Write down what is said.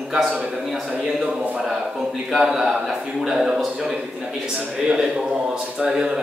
Un caso que termina saliendo como para complicar la figura de la oposición, que es Cristina Kirchner. Es increíble cómo se está desviando la